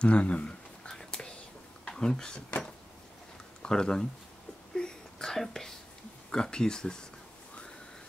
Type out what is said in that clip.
何なの？カルピス。カルピス。体に？カルピス。あ、ピースです。